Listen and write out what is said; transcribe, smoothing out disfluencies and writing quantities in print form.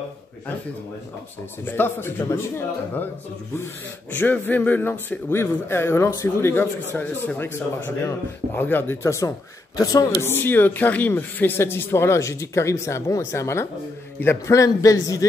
C'est du taf, hein, c'est du boulot. Ah bah ouais, c'est du boulot. Je vais me lancer. Oui, lancez-vous les gars, parce que c'est vrai que ça marche bien. Bah, regarde, de toute façon, si Karim fait cette histoire-là, j'ai dit que Karim c'est un bon et c'est un malin. Il a plein de belles idées.